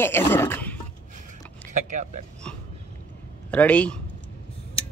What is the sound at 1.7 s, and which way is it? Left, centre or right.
Speech, right.